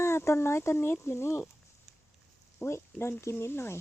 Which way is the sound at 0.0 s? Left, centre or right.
Left.